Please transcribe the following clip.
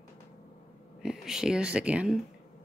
There she is again.